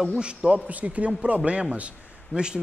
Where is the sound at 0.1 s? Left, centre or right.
Right.